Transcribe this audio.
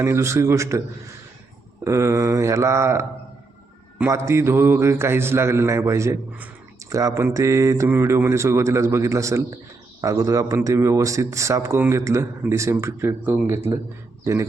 आणि दुसरी गोष्ट, ह्याला माती धूळ वगैरे काहीच लागले नाही पाहिजे. तर आपण ते तुम्ही व्हिडिओमध्ये सुरुवातीलाच बघितलं असेल, अगोदर आपण ते व्यवस्थित साफ करून घेतलं, डिसइन्फेक्टेड करून घेतलं, जेणेकरून.